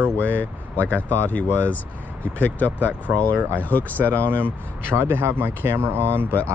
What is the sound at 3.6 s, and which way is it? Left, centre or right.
Speech, left.